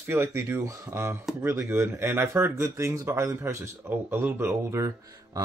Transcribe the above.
Feel like they do really good, and I've heard good things about Eileen Paris. It's a little bit older.